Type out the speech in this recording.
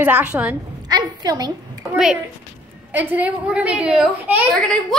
Here's Ashlyn. I'm filming. Wait. And today what we're gonna do, we're gonna